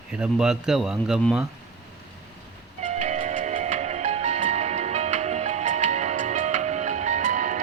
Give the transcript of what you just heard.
இடம் பார்க்க வாங்கம்மா.